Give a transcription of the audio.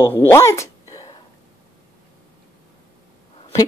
What?